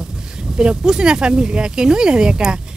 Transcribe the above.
Pero puse una familia que no era de acá.